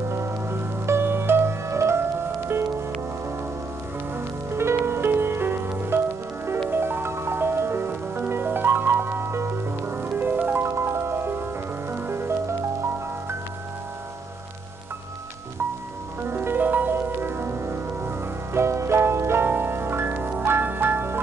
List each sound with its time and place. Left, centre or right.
0.1 s music: right
4.5 s music: right
9.9 s music: right
10.6 s music: right
16.3 s music: right